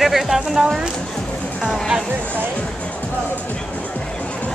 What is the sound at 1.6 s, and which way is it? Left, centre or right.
Music, centre.